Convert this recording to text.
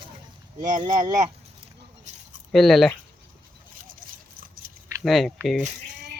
લે લે લે. પી લે લે, નહીં પીવી.